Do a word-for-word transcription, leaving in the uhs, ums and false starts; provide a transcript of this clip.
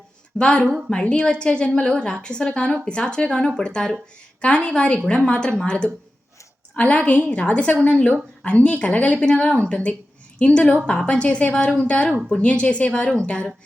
వారు మళ్ళీ వచ్చే జన్మలో రాక్షసులుగానో పిశాచులుగానో పుడతారు. కానీ వారి గుణం మాత్రం మారదు. అలాగే రాజస గుణంలో అన్నీ కలగలిపినగా ఉంటుంది. ఇందులో పాపం చేసేవారు ఉంటారు, పుణ్యం చేసేవారు ఉంటారు.